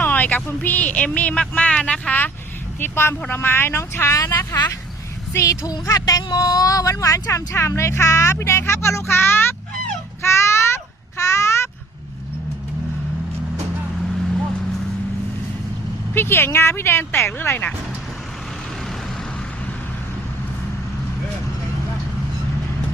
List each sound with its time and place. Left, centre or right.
0.0 s speech: left
4.2 s a woman's voice: left
10.2 s a sound: left
16.1 s speech: left